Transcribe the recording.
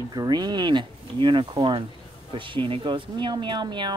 Green unicorn Pusheen. It goes meow, meow, meow.